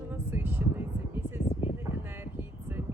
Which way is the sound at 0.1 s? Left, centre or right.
Centre.